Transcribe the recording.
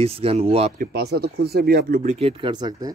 Gun वो आपके पास है तो खुद से भी आप लुब्रिकेट कर सकते हैं।